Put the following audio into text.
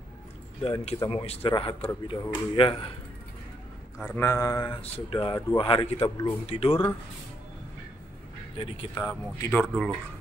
Dan kita mau istirahat terlebih dahulu ya, karena sudah 2 hari kita belum tidur. Jadi kita mau tidur dulu.